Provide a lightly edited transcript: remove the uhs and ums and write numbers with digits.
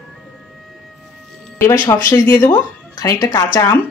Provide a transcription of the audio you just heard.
এবার সবশেষ দিয়ে দেবো খানিকটা কাঁচা আম।